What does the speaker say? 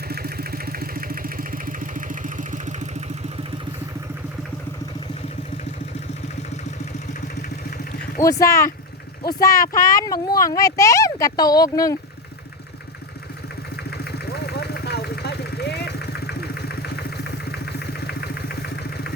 อุตส่าห์พานมะม่วงไว้เต็มกระโตกหนึ่ง โอ้ย คนเข้าขึ้นไปจังกิน